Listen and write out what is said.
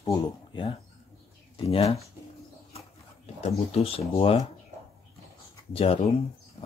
10 ya. Artinya kita butuh sebuah jarum.